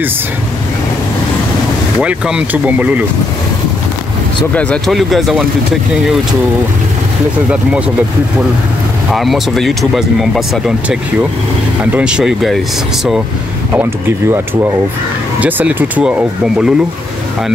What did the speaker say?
Welcome to Bombolulu. So guys, I told you guys I want to be taking you to places that most of the people or most of the YouTubers in Mombasa don't take you and don't show you guys. So I want to give you a tour of, just a little tour of Bombolulu.